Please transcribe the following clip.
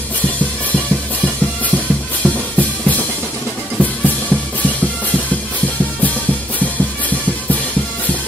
(no speech)